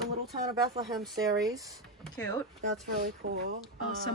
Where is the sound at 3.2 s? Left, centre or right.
Right.